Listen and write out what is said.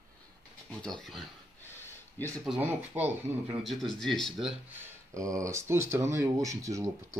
Выталкиваем. Если позвонок впал, ну, например, где-то здесь, да, с той стороны его очень тяжело подтолкнуть.